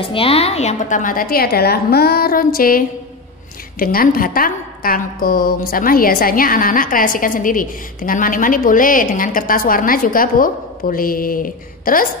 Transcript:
Yang pertama tadi adalah meronce dengan batang kangkung, sama hiasannya anak-anak kreasikan sendiri. Dengan manik-manik boleh, dengan kertas warna juga boleh. Terus